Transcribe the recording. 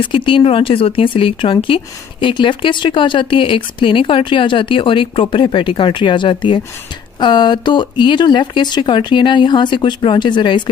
इसकी तीन ब्रांचेज होती हैं सीलिएक ट्रंक की, एक लेफ्ट गैस्ट्रिक आ जाती है, एक स्प्लेनिक आर्टरी आ जाती है और एक proper hepatic artery आ जाती है। तो ये जो left gastric artery है ना, यहाँ से कुछ ब्रांचेज अराइज।